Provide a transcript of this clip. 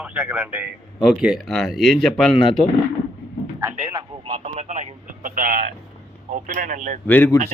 సోమశేఖర్ అండి. ఓకే, ఏం చెప్పాలి నాతో? అంటే నాకు మతం మీద నాకు ఇంత పెద్ద ఒపీనియన్ లేదు. Very good.